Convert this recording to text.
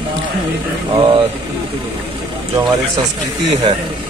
और जो हमारी संस्कृति है।